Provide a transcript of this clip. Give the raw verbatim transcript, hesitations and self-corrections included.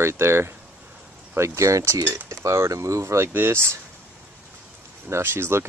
Right there. But I guarantee it, if I were to move like this, now she's looking.